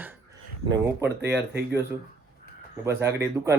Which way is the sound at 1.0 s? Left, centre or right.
Right.